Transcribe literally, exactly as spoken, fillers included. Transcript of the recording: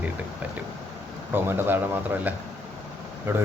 വേണ്ടിയിട്ട് പറ്റും. പ്രോമോന്റെ താഴെ മാത്രമല്ല, ഇവിടെ.